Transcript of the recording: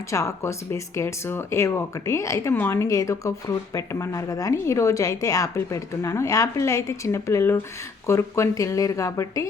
Chocos, biscuits ఏవో ఒకటి. అయితే మార్నింగ్ ఏదో ఒక ఫ్రూట్ పెట్టమన్నారు కదా అని ఈరోజు అయితే యాపిల్ పెడుతున్నాను. యాపిల్ అయితే చిన్నపిల్లలు కొరుక్కొని తినలేరు కాబట్టి.